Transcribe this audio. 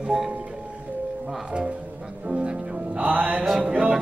まあ、涙を。